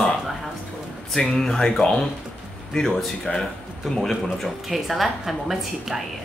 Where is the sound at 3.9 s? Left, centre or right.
Centre.